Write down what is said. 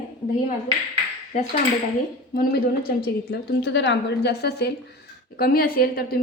दही माझं जास्त आंबट आहे म्हणून मी 2च चमचे घेतलं. तुमचं जर आंबट जास्त असेल, कमी असेल तर तुम्ही.